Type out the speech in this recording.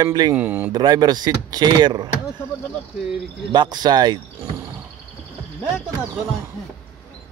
Assembling driver seat chair. Backside.